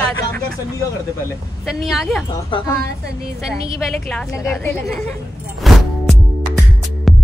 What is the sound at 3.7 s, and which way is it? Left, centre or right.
A woman's voice, centre.